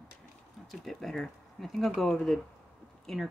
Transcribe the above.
That's a bit better. And I think I'll go over the inner